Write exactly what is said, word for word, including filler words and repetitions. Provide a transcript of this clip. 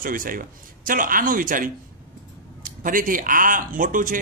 ચોવીસ આવ્યા. ચલો, આનું વિચારી ફરીથી. આ મોટું છે.